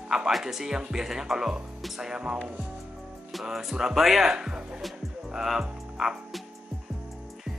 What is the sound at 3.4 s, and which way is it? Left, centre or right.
A man's voice, centre.